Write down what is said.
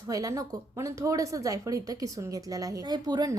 व्हायला नको म्हणून थोडंसं जायफळ इथं किसून घेतलेलं आहे. हे पुरण.